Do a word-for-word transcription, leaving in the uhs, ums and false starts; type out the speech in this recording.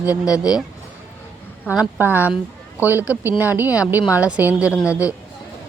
இருந்தது. ஆனால் ப கோயிலுக்கு பின்னாடி அப்படியே மலை சேர்ந்து இருந்தது.